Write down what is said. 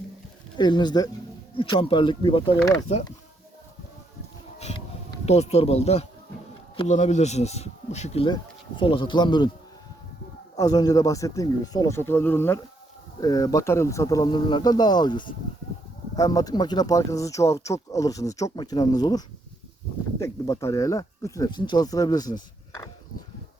Elinizde 3 amperlik bir batarya varsa toz torbalı da kullanabilirsiniz. Bu şekilde sola satılan bir ürün. Az önce de bahsettiğim gibi sola satılan ürünler bataryalı satılan ürünlerden daha ucuz. Hem makine parkınızı çok, çok alırsınız. Çok makineniz olur. Tek bir bataryayla bütün hepsini çalıştırabilirsiniz.